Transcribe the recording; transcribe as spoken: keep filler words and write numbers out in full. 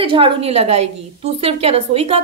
झाड़ू नहीं लगाएगी? तू सिर्फ क्या रसोई का।